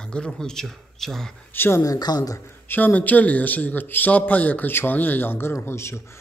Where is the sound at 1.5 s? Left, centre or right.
Left.